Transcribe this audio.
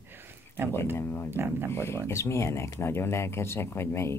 Nem volt. Nem volt gond. És milyenek? Nagyon lelkesek, vagy melyik?